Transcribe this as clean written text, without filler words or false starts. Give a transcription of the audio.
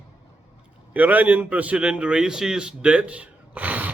Iranian President Raisi is dead.